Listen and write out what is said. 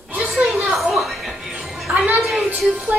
Just so you know, I'm not doing two